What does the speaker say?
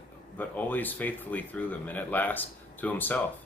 but always faithfully through them, and at last to himself.